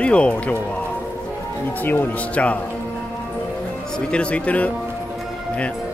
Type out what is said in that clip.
るよ、今日は。日曜にしちゃ。空いてる空いてる。ね。